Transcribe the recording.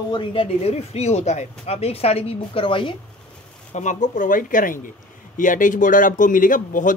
Over India delivery free होता है। आप एक साड़ी भी बुक करवाइए, हम आपको प्रोवाइड कराएंगे। ये अटैच बॉर्डर आपको मिलेगा, बहुत।